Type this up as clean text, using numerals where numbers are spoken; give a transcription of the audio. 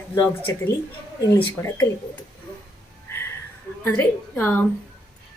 Vlogs ಜೊತೆಲಿ English ಕೂಡ ಕಲಿಬೋದು. ಅಂದರೆ.